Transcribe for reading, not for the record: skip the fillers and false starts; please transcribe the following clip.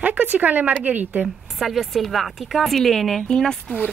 Eccoci con le margherite. Salvia selvatica, silene, il nastur.